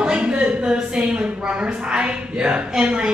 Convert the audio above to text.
Like the saying like runner's high. Yeah. And like.